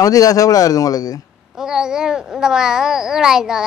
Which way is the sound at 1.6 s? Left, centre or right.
Centre.